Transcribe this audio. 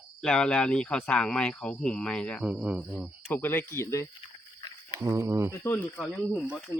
แล้วนี่เขาสร้างใหม่ เขาหุ้มใหม่แล้ว ผมก็เลยกรีดเลย แต่ต้นนี้เขายังหุ้มบ่สนิท